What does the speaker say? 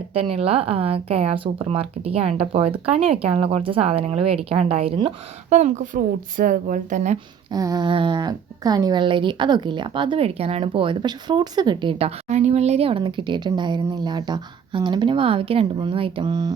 തന്നെയുള്ള KR super മാർക്കറ്റിലേക്കാണ് പോയത്. കണി വെക്കാനുള്ള കുറച്ച് സാധനങ്ങൾ മേടിക്കാനുണ്ടായിരുന്നു. അപ്പോൾ നമുക്ക് ഫ്രൂട്ട്സ്, അതുപോലെ തന്നെ കണിവെള്ളരി അതൊക്കെ ഇല്ലേ, അപ്പോൾ അത് മേടിക്കാനാണ് പോയത്. പക്ഷേ ഫ്രൂട്ട്സ് കിട്ടിയിട്ടോ, കണിവെള്ളരി അവിടെ നിന്ന് കിട്ടിയിട്ടുണ്ടായിരുന്നില്ല കേട്ടോ. അങ്ങനെ പിന്നെ വാവയ്ക്ക് 2-3 ഐറ്റം.